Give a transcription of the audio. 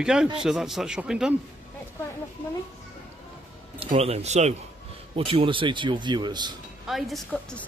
We go. So that's that shopping done. That's quite enough money. Right then, so what do you want to say to your viewers? I just got to